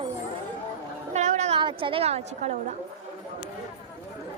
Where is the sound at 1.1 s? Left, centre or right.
Right.